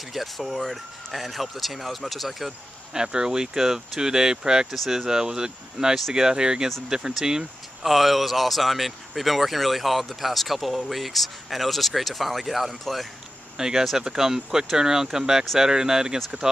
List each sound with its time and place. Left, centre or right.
0.1 s speech: centre
2.9 s speech: centre
7.8 s speech: centre
13.6 s speech: centre